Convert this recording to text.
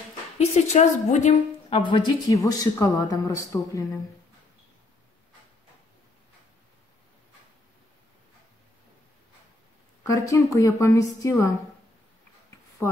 И сейчас будем обводить его шоколадом растопленным. Картинку я поместила в